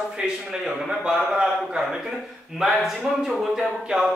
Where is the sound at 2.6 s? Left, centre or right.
Centre.